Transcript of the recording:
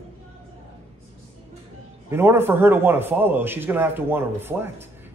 In order for her to want to follow, she's going to have to want to reflect.